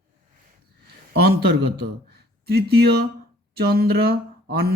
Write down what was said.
অন্তর্গত। তৃতীয় চন্দ্র।